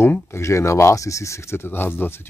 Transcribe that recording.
takže je na vás, jestli si chcete tahat s 20.